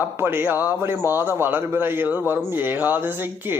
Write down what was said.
அப்படி ஆவணி மாத வளர்பிறையில் வரும் ஏகாதசிக்கு.